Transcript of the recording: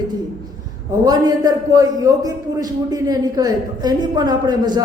નથી. હવાની અંદર કોઈ યોગી પુરુષ ઉડીને નીકળે તો એની પણ આપણે મજા.